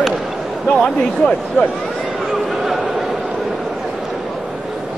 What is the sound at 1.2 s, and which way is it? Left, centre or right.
Speech, left.